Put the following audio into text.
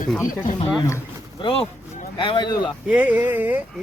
आमच्या टीमला. ब्रो, काय पाहिजे तुला? ए ए ए.